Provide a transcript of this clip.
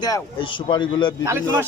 এই সুপারিগুলো বিভিন্ন।